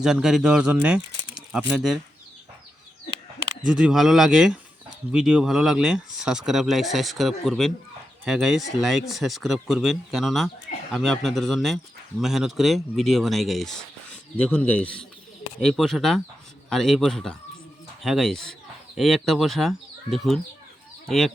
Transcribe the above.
জানকারি দেওয়ার জন্যে। আপনাদের যদি ভালো লাগে, ভিডিও ভালো লাগলে subscribe, like, subscribe করবেন। হ্যাঁ guys, like subscribe করবেন, কেননা আমি আপনাদের জন্যে মেহনত করে ভিডিও বানাই গাইস। দেখুন গাইস, এই পয়সাটা আর এই পয়সাটা। হ্যাঁ গাইস, এই একটা পয়সা দেখুন, এই।